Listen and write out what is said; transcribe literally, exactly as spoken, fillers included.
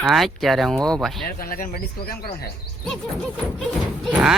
હા, અત્યારે હું ઓ ભાઈ. લગનમાં ડિસ્કો કેમ કરવાનો છે? હા.